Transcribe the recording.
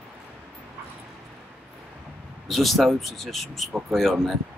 Zostały przecież uspokojone.